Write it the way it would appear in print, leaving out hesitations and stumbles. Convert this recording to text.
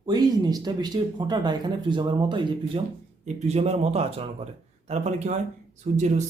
ওই জিনিসটা বৃষ্টির ফোঁটাটা এখানে প্রিজমের মতো, এই যে প্রিজম, এই প্রিজমের মতো আচরণ করে। তার ফলে কী হয়, সূর্যের রশ্মি।